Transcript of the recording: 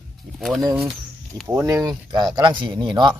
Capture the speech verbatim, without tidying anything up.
อีโปหนึ่งอีโปหนึ่งก็กำลังสีนี่เนาะ